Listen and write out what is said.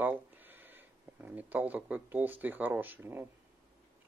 Металл такой толстый, хороший. Ну,